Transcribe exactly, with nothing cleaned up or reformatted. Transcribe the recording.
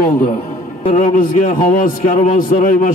Bo'ldi. Marramizga Havas karvonsaroy.